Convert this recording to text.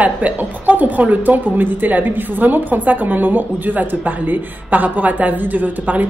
Quand on prend le temps pour méditer la Bible, il faut vraiment prendre ça comme un moment où Dieu va te parler par rapport à ta vie, Dieu va te parler.